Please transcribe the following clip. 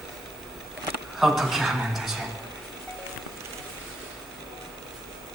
어떻게 하면 되지?